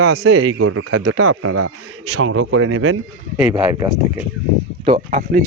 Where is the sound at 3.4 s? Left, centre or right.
Centre.